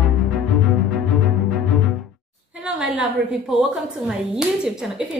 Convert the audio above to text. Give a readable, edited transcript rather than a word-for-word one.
Hello my lovely people, welcome to my YouTube channel. If you're